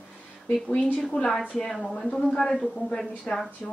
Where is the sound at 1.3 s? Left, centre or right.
Centre.